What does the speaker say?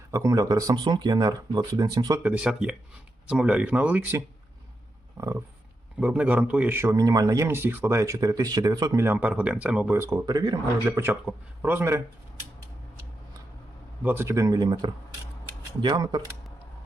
Акумулятори Samsung INR 21750E. Замовляю їх на OLX. Виробник гарантує, що мінімальна ємність їх складає 4900 мАч. Це ми обов'язково перевіримо, але для початку розміри: 21 мм діаметр.